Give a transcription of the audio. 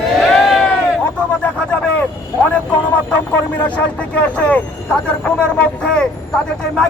অথবা দেখা যাবে অনেক গণমাধ্যম কর্মীরা শেষ দিকে এসে তাদের ঘুমের মধ্যে তাদের যে।